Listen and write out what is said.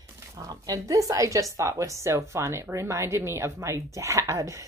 And this I just thought was so fun. It reminded me of my dad.